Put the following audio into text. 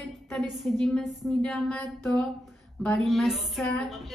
Tady sedíme, snídáme to, balíme se.